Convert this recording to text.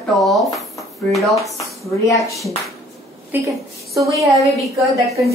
Of redox reaction. ठीक है, so we have a beaker that contains